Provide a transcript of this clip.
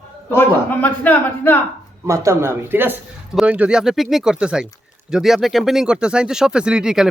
মাতিস না, মাতিস না। মারতাম না আমি, ঠিক আছে। তো যদি আপনি পিকনিক করতে চান, যদি আপনি ক্যাম্পেনিং করতে চান, তো সব ফেসিলিটি এখানে।